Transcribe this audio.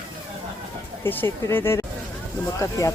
Teşekkür ederim. Yumurta fiyat.